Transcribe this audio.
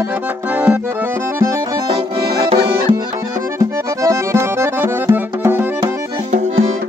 (no speech)